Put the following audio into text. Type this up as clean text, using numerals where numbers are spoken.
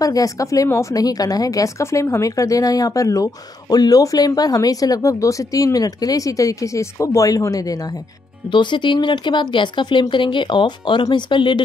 पर गैस का flame of नहीं करना है, गैस का फ्लेम हमें कर देना है यहाँ पर लो, और लो फ्लेम पर हमें इसे लगभग 2 से 3 मिनट के लिए इसी तरीके से इसको बॉईल होने देना है। 2 से 3 मिनट के बाद गैस का फ्लेम करेंगे ऑफ और हम इस पर लिड